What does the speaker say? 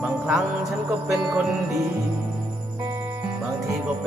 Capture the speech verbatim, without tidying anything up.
บางครั้งฉันก็เป็นคนดี บางทีก็เป็น